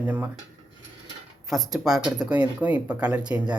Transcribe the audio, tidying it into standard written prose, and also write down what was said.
கொஞ்சமாக ஃபஸ்ட்டு பார்க்குறதுக்கும் இதுக்கும் இப்போ கலர் சேஞ்ச் ஆகுது.